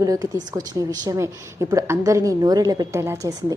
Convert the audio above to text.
వెలుగులోకి తీసుకొచ్చిన ఈ విషయమే ఇప్పుడు అందరినీ నోరెళ్ల పెట్టేలా చేసింది.